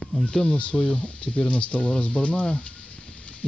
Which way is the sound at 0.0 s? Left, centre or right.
Left.